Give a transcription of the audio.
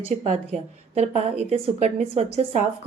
पात घ्या. तर पहा, इथे सुकट मी स्वच्छ साफ.